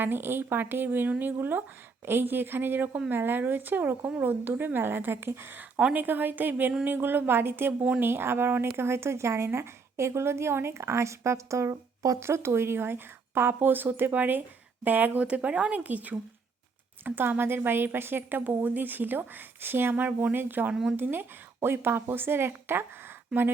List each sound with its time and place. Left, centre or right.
0.0 s speech: right
5.7 s speech: right
17.0 s speech: right